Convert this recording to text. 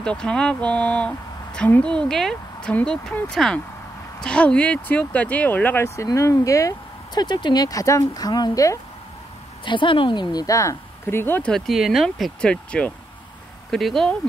또 강하고 전국 평창 저 위에 지역까지 올라갈 수 있는 게 철쭉 중에 가장 강한 게 자산홍입니다. 그리고 저 뒤에는 백철쭉, 그리고